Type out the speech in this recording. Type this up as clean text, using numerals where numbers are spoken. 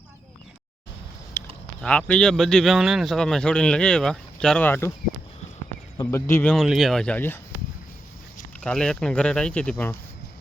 આપણી જે બધી ભેહુંને ને સવારમાં છોડીને લઈ આવ્યા ચારવા હાટું. બધી ભેહું લઈ આવ્યા છે આજે. કાલે એકને ઘરે રાખી હતી પણ.